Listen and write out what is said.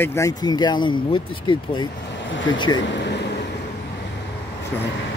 19 gallon with the skid plate, in good shape. So.